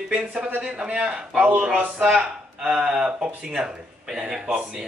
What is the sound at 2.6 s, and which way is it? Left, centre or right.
Speech, centre.